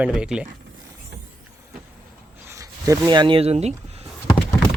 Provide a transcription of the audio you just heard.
వెహికలే. Stepney unused ఉంది.